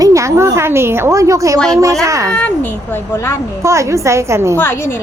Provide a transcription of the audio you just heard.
นี่หยังเนาะค่ะนี่ โอ้ย ยกให้เบิ่งแหน่ค่ะ ถ้วยโบราณนี่ ถ้วยโบราณนี่ พ่ออยู่ไสคะนี่ พ่ออยู่นี่